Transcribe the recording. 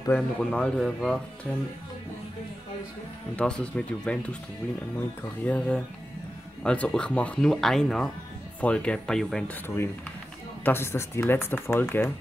Ronaldo erwarten. Und das ist mit Juventus Turin eine neue Karriere. Also ich mache nur eine Folge bei Juventus Turin. Das ist die letzte Folge.